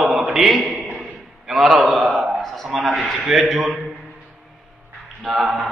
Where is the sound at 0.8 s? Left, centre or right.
Right.